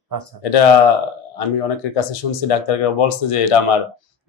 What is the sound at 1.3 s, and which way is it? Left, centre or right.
Speech, left.